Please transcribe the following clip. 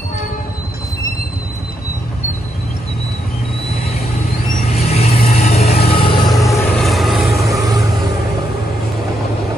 (no speech)